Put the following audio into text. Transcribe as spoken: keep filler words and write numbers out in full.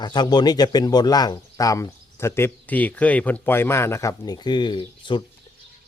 ทางบนนี้จะเป็นบนล่างตาม step ที่เคยเพิ่นปล่อยมานะครับ นี่คือสุด